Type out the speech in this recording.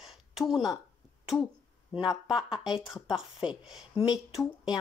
Tout n'a pas à être parfait, mais tout est.